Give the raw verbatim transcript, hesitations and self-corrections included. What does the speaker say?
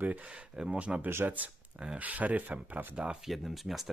Można by rzec, szeryfem, prawda, w jednym z miasteczek.